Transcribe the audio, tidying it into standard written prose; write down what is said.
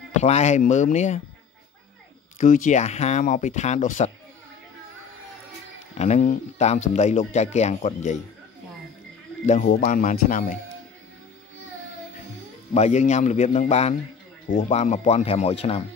ផ្លែហើយមើមនេះគឺជាអាហារមកពីឋានដុសិតអាហ្នឹងតាមសម្ដីលោកចៅគៀងគាត់និយាយដឹងរស់បានប្រហែលឆ្នាំទេបើយើងញ៉ាំរបៀបហ្នឹងបានរស់បាន1500ឆ្នាំ។